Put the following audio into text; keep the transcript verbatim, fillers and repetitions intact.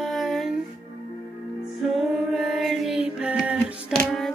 Already past time.